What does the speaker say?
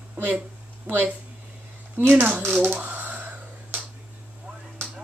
With you know who.